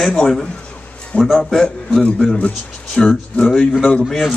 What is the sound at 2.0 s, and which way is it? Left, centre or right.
Speech, left.